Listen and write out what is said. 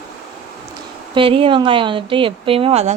பெரிய வெங்காயம் வந்துட்டு எப்பயுமே.